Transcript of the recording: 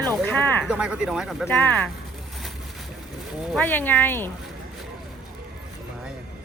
ฮัลโหลค่ะ ติดดอกไม้ก็ติดดอกไม้ก่อนแป๊บนึง จ้า ว่ายังไง ไม้